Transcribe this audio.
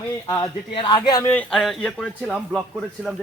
আমি যেটি এর আগে আমি ইয়ে করেছিলাম, ব্লক করেছিলাম।